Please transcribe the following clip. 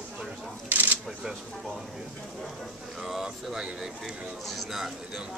Players that play best with the ball in your hand. I feel like if they pick me, it's just not, it don't.